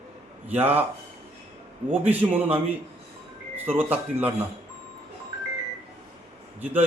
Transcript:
या OBC म्हणून आम्ही सर्व ताकदीने लढणार. जिथं.